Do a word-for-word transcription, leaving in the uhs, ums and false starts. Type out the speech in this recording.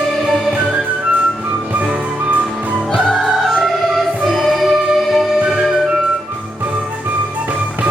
Божий син.